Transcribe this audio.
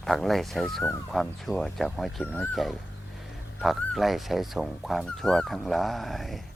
ผลักไล่ไสส่งความชั่วจากหัวจิตหัวใจ ผลักไล่ไสส่งความชั่วทั้งหลาย